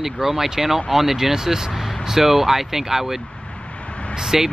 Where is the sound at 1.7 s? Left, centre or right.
Centre.